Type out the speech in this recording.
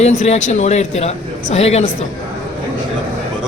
Audience reaction ನೋಡೇ ಇರ್ತೀರಾ, so ಹೇಗೆ ಅನಿಸ್ತು?